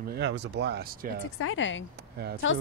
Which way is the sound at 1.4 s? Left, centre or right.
Left.